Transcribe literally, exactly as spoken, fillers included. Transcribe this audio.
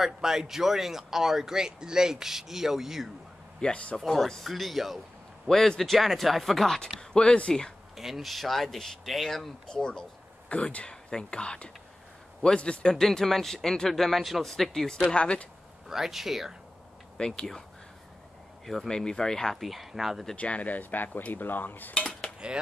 By joining our Great Lakes E O U. Yes, of or course. Gleo. Where's the janitor? I forgot. Where is he? Inside this damn portal. Good, thank God. Where's this uh, interdimensional stick? Do you still have it? Right here. Thank you. You have made me very happy now that the janitor is back where he belongs.